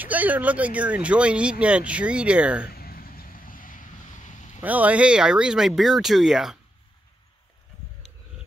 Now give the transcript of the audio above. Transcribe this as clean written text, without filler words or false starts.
You guys look like you're enjoying eating that tree there. Well, hey, I raised my beer to you.